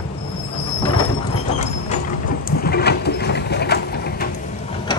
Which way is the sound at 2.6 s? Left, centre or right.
Left.